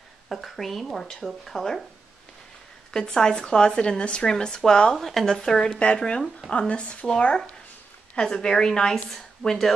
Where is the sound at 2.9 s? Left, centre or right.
Centre.